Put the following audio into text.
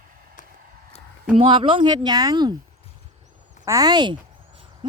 หมอบลงเฮ็ดหยัง ไป